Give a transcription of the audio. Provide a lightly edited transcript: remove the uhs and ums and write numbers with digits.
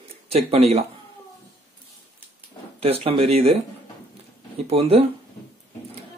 Check பண்ணிக்கலாம். Test lamp எரியுது. இப்போ வந்து